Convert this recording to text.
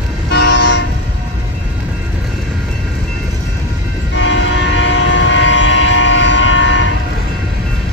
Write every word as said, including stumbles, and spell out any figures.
(no speech)